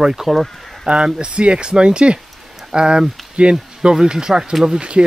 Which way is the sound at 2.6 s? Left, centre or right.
Right.